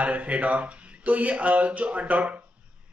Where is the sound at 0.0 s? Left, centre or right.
Right.